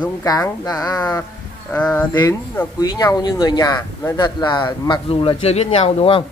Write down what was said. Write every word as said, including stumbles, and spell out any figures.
Dũng Cáng đã à, đến quý nhau như người nhà. Nói thật là mặc dù là chưa biết nhau đúng không?